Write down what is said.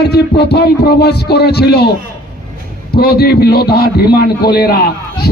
প্রথম প্রবেশ করেছিল প্রদীপ লোধা, ধীমান কোলেরা।